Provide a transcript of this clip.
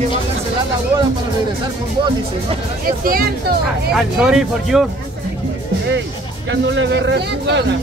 Que va a cancelar la boda para regresar con vos, dice, ¿no? Es cierto. I'm sorry for you. Hey, ya no le agarré jugada.